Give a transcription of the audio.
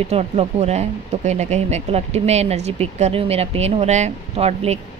Thought block हो रहा है, तो कहीं ना कहीं मैं कलेक्टिव में एनर्जी पिक कर रही हूँ, मेरा पेन हो रहा है, थॉट ब्लॉक।